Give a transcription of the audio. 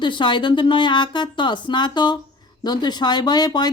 শয় দন্ত নয় আকার ত স্নাত, দন্ত শয় বয়ে পয়।